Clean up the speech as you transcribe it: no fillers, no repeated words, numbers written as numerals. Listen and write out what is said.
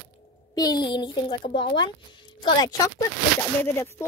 Barely anything like a bar one. It's got that chocolate, which I gave it a 4.